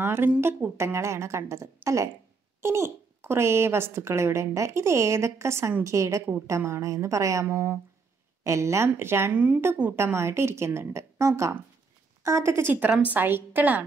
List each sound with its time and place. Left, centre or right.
0.0 s a woman's voice: right
7.4 s a woman's voice: right
8.5 s a woman's voice: right
9.3 s a woman's voice: centre
9.9 s a woman's voice: right